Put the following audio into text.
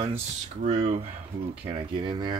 Unscrew. Ooh, can I get in there?